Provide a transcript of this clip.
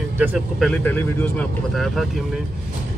जैसे आपको पहले पहले वीडियोस में आपको बताया था कि हमने